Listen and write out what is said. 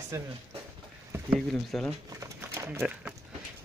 İstemiyorum. İyi gülümse lan.